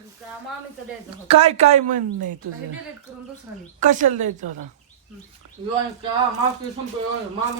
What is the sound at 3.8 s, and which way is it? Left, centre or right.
Speech, right.